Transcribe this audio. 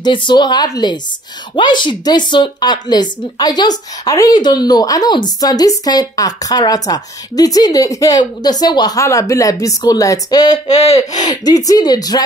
Dey so heartless? Why she dey so heartless? I really don't know. I don't understand this kind of character. The thing they say wahala be like bisco light. Hey, hey, the thing they drive.